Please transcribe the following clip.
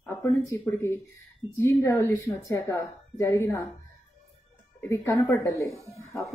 అప్పటి నుంచి ఇప్పటికి జీన్ రెవల్యూషన్ వచ్చాక జరిగిన ఇది కనపడడం లేదు.